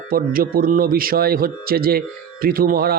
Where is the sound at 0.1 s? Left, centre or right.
Right.